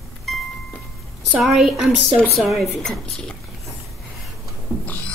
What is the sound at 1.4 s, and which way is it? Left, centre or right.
A woman's voice, centre.